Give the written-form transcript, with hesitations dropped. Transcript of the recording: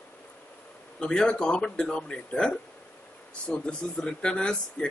Now we have a common denominator. So this is written as